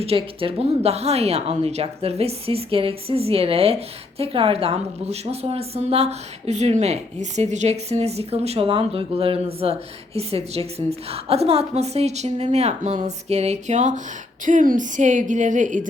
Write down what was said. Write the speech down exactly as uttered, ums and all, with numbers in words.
Görecektir. Bunu daha iyi anlayacaktır ve siz gereksiz yere tekrardan bu buluşma sonrasında üzülme hissedeceksiniz. Yıkılmış olan duygularınızı hissedeceksiniz. Adım atması için de ne yapmanız gerekiyor? Tüm sevgileri